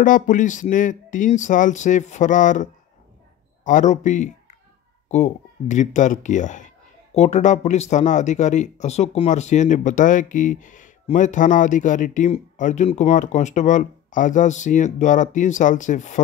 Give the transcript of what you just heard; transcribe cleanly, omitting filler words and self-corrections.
Kotra police ने 3 साल से फरार आरोपी को गिरफ्तार किया है। कोटड़ा पुलिस थाना अधिकारी अशोक कुमार सिंह ने बताया कि मैं थाना अधिकारी टीम अर्जुन कुमार कांस्टेबल आज़ाद सिंह द्वारा 3 साल से।